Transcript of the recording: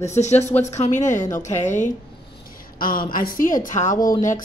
This is just what's coming in, okay? I see a towel next.